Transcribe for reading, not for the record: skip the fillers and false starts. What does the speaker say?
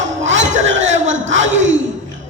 ಮಾರ್ಜನೆಗಳೇ ಹೊರತಾಗಿ.